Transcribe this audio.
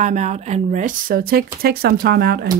Time out and rest. So take some time out and